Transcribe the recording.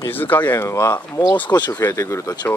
水加減はもう少し増えてくるとちょう